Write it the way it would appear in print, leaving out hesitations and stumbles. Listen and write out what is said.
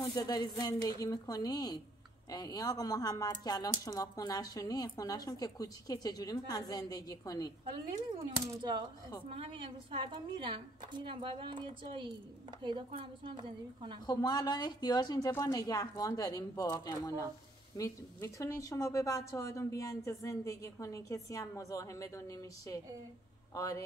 اونجا داری زندگی می‌کنی، این آقا محمد که الان شما خونشونی، خونشون که کوچیکه، چجوری می‌خوان زندگی کنی؟ حالا نمیمونیم اونجا. خب. من همین امروز فردا می‌رم باید برم یه جایی پیدا کنم بتونم زندگی کنم. خب ما الان احتیاج اینجا با نگهبان داریم باغمونا. می‌تونین شما به بچه هاتون بیان اینجا زندگی کنین، کسی هم مزاحمتون نمی‌شه. آره.